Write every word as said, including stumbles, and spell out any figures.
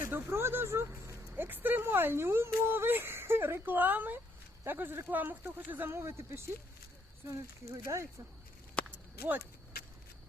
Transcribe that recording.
До продажу, екстремальні умови реклами. Також рекламу, хто хоче замовити, пишіть. Що вони такі гойдаються. Вот.